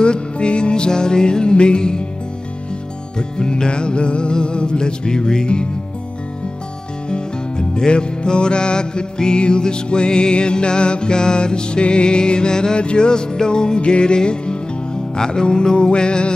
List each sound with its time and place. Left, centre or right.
0.0 s music: left
3.2 s music: left
7.1 s music: left